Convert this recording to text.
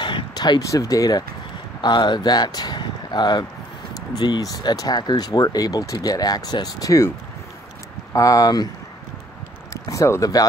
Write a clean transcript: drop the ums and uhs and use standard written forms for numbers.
Types of data that these attackers were able to get access to. So the